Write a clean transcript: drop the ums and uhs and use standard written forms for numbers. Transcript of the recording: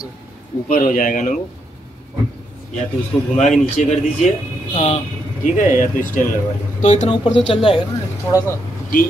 ऊपर हो जाएगा ना वो, या तो उसको घुमा के नीचे कर दीजिए। हाँ। ठीक है, या तो स्टैंड लगवा लीजिए। तो इतना ऊपर तो चल जाएगा ना थोड़ा सा।